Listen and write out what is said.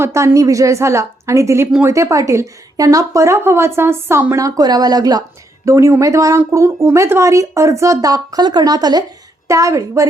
मतांनी विजय झाला आणि दिलीप मोहिते पाटील यांना पराभवाचा सामना करावा लागला. दोन्ही उमेदवारांकडून उमेदवारी अर्ज दाखल करण्यात आले. त्यावेळी.